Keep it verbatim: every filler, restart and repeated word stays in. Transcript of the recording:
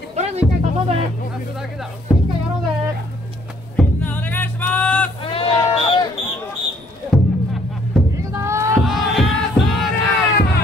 とりあえず一回立とうぜ。一回やろうぜ。みんなお願いします。いくぞー。